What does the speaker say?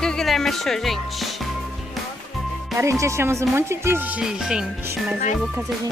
O que o Guilherme achou, gente? Agora a gente achamos um monte de giz, gente. Mas o Lucas a gente